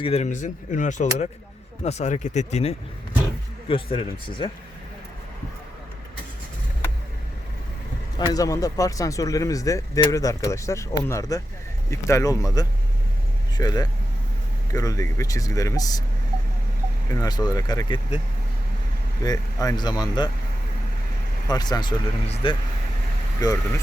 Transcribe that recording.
Çizgilerimizin universal olarak nasıl hareket ettiğini gösterelim size. Aynı zamanda park sensörlerimiz de devrede arkadaşlar. Onlar da iptal olmadı. Şöyle görüldüğü gibi çizgilerimiz universal olarak hareketli ve aynı zamanda park sensörlerimizi de gördünüz.